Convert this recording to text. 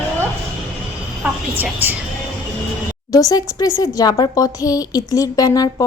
পাপড়ি চাট। দোসা এক্সপ্রেসে যাবার পথে ইডলির ব্যানার।